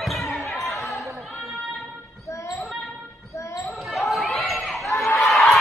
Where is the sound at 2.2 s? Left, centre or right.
Left.